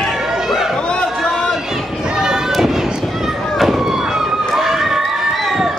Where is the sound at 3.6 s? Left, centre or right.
Centre.